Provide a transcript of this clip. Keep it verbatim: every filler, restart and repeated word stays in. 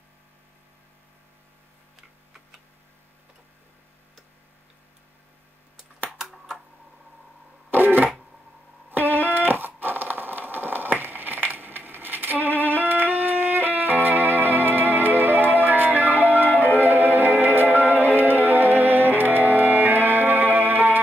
(no speech)